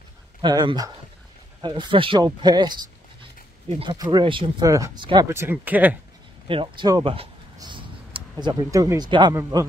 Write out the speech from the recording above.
At a threshold pace in preparation for Scarborough 10K in October. As I've been doing these Garmin runs.